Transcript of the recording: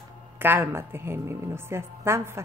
Cálmate, Géminis, no seas tan